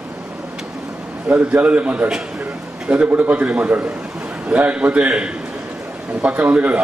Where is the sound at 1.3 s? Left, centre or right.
Right.